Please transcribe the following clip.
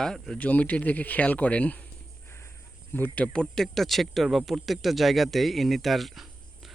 জমিটির দিকে খেয়াল করেন, ভুট্টা প্রত্যেকটা সেক্টর বা প্রত্যেকটা জায়গাতেই ইনি তার।